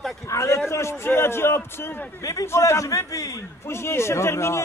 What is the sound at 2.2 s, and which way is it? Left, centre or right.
A man's voice, left.